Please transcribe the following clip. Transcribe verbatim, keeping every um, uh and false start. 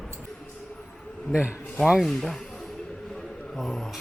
네, 공항입니다. 어,